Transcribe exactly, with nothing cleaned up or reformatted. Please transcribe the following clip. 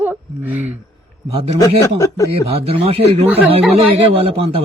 হুম। ভাদ্র মাসে এই ভাদ্র মাসে এই গমটা হয় বলে একে বলে পান্তা।